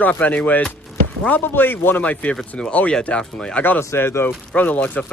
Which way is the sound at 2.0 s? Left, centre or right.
Left.